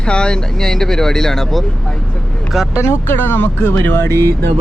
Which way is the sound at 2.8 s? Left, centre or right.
Left.